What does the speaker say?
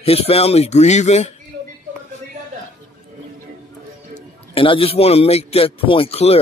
His family's grieving. And I just want to make that point clear.